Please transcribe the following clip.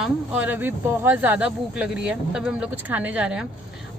और अभी बहुत ज़्यादा भूख लग रही है, तभी हम लोग कुछ खाने जा रहे हैं।